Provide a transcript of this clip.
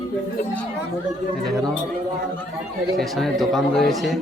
দেখে নাও, স্টেশনের দোকান রয়েছে।